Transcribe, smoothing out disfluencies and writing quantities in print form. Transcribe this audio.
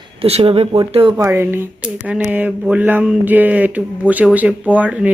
তো সেভাবে পড়তেও পারেনি। তো এখানে বললাম যে একটু বসে বসে পড়।